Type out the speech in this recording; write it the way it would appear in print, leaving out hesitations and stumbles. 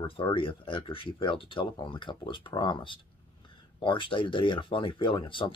30th after she failed to telephone the couple as promised. Marsh stated that he had a funny feeling that something